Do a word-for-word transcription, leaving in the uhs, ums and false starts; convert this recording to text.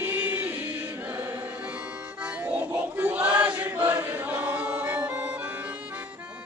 Au bon courage et bonne danse.